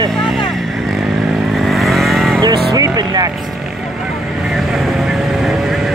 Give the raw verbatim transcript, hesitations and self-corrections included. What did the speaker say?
They're sweeping next.